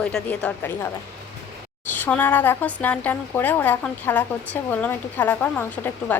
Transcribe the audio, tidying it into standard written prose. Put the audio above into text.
এটা দিয়ে তরকারি হবে। সোনারা দেখো স্নান টান করে ওরা এখন খেলা করছে। বললাম একটু খেলা কর, মাংসটা একটু বাকি।